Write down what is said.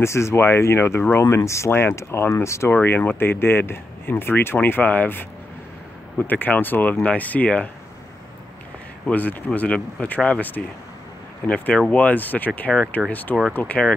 This is why, you know, the Roman slant on the story and what they did in 325 with the Council of Nicaea was a travesty. And if there was such a character, historical character,